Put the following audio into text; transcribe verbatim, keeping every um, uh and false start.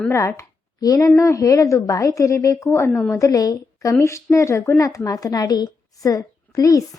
ಸಮ್ರಾಟ್ ಏನನ್ನೋ ಹೇಳಲು ಬಾಯಿ ತೆರಿಬೇಕು ಅನ್ನೋ ಮೊದಲೇ ಕಮಿಷನರ್ ರಘುನಾಥ್ ಮಾತನಾಡಿ, ಸರ್ ಪ್ಲೀಸ್.